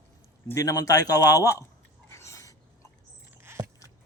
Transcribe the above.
Hindi naman tayo kawawa.